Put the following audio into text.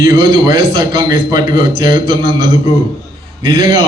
ఈరోజు వైఎస్ఆర్ కాంగ్రెస్ పార్టీలో చేరుతున్నందుకు నిజంగా.